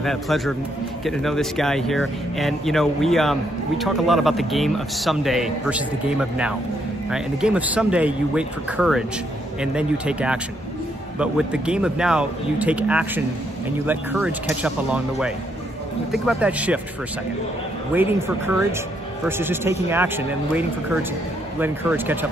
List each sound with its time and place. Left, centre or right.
0.0 s speech: centre
17.9 s speech: centre
19.2 s speech: centre